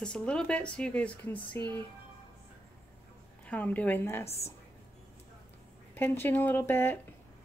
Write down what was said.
Just a little bit so you guys can see how I'm doing this. Pinching a little bit.